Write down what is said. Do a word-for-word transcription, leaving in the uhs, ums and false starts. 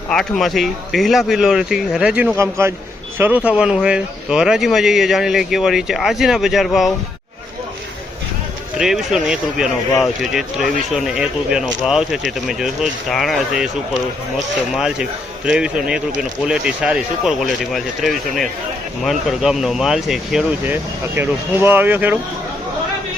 આઠમાંથી પહેલા પિલોરથી હરાજીનું કામકાજ શરૂ થવાનું છે, તો હરાજીમાં જઈએ, જાણી લઈએ કેવા રીતે આજના બજાર ભાવ. ત્રેવીસો ને એક રૂપિયાનો ભાવ થયો છે. ત્રેવીસો ને એક રૂપિયાનો ભાવ છે. તમે જોશો, ધાણા છે, સુપર મસ્ત માલ છે. ત્રેવીસો ને એક રૂપિયાનો, ક્વોલિટી સારી, સુપર ક્વોલિટી માલ છે. ત્રેવીસો ને એક. માનપર ગામનો માલ છે. ખેડૂત છે આ ખેડૂત. શું ભાવ આવ્યો ખેડૂત?